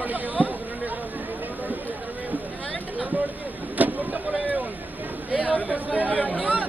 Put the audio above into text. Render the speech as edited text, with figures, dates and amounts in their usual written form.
2 ఎకరాలు.